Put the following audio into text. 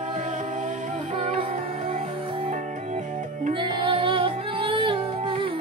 No.